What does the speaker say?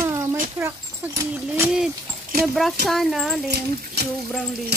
May crack sa gilid. May brasa na, lim. Sobrang.